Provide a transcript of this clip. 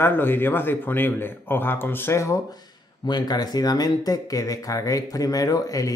Los idiomas disponibles. Os aconsejo muy encarecidamente que descarguéis primero el